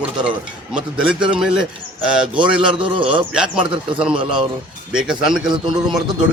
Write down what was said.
ಕೊಡ್ತಾರೆ ಅವರು. ಮತ್ತು ದಲಿತರ ಮೇಲೆ ಗೌರವ ಇಲ್ಲಾರ್ದವರು ಯಾಕೆ ಮಾಡ್ತಾರೆ ಕೆಲಸ ನಮಗೆಲ್ಲ? ಅವರು ಬೇಕಾ ಸಣ್ಣ ಕೆಲಸ ತೊಗೊಂಡವ್ರು ಮಾಡ್ತಾರೆ, ದೊಡ್ಡ.